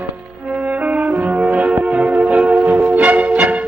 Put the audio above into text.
(no speech)